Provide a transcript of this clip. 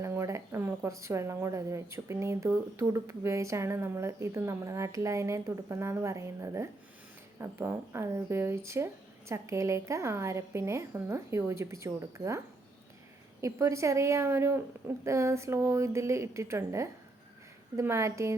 കൂടെ നമ്മൾ കുറച്ച് വെള്ളം കൂടെ അത് വെച്ചു. പിന്നെ ഇത് തുടുപ്പ് ഉപയോഗിച്ചാണ് നമ്മൾ ഇത് നമ്മുടെ നാട്ടിൽ അതിനെ തുടുപ്പെന്നാണ് പറയുന്നത്. അപ്പോൾ അത് ഉപയോഗിച്ച് ചക്കയിലേക്ക് ആ അരപ്പിനെ ഒന്ന് യോജിപ്പിച്ച് കൊടുക്കുക. ഇപ്പോൾ ഒരു ചെറിയ ഒരു സ്ലോ ഇതിൽ ഇട്ടിട്ടുണ്ട്. ഇത് മാറ്റി.